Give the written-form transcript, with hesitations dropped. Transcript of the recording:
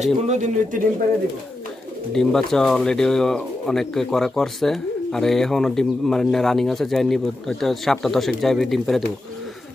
15 দিন ডিম পেরে দিব। ডিম বাচ্চা অলরেডি অনেক করা করছে, আর এখনো ডিম মানে রানিং আছে, যাই নিব হয়তো সপ্তাহ দশেক যাইবে, ডিম পেরে দেবো।